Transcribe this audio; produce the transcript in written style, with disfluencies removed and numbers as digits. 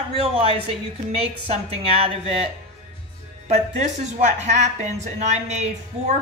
Realize that you can make something out of it, but this is what happens, and I made 4